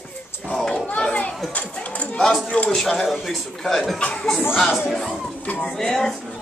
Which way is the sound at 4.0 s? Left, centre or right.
Centre.